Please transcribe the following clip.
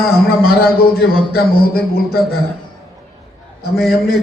હમણાં મારા અગાઉ જે વક્તા મહોદય બોલતા હતા, અમે એમને.